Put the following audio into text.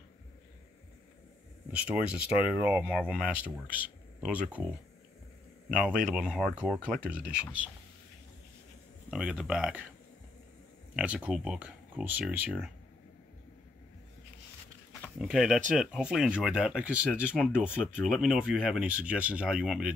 The stories that started it all, Marvel Masterworks. Those are cool. Now available in hardcore collector's editions. Now we get the back. That's a cool book. Cool series here. Okay, that's it. Hopefully you enjoyed that. Like I said, I just want to do a flip through. Let me know if you have any suggestions how you want me to